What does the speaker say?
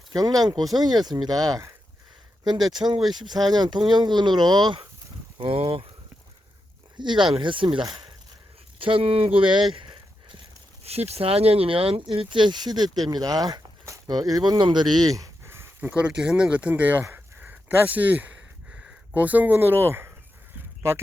경남 고성이었습니다. 근데 1914년 통영군으로 이관을 했습니다. 1914년이면 일제시대 때입니다. 일본 놈들이 그렇게 했는 것 같은데요. 다시 고성군으로.